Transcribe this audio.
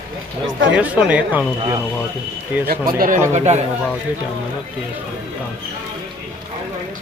1391 રૂપિયાનો ભાવ છે. 1391 રૂપિયાનો ભાવ છે ચારમાં 1391.